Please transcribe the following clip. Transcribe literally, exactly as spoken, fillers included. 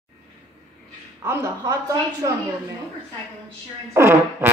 I'm the hot dog Trumbo man. Motorcycle insurance.